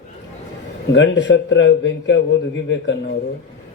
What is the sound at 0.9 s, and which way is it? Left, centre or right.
Speech, left.